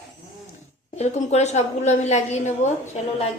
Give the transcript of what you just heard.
এরকম করে সবগুলো আমি লাগিয়ে নেবো। চলো লাগিয়ে।